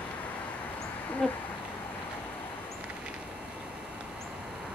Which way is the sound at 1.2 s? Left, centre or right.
Centre.